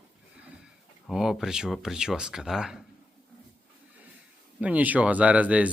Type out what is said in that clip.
О, прическа, да? Ну нічого, зараз десь.